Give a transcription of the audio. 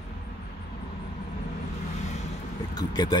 Get that.